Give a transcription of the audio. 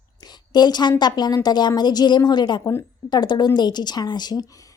तेल छान तापल्यानंतर यामध्ये जिरे मोहरी टाकून तडतडून द्यायची छान अशी.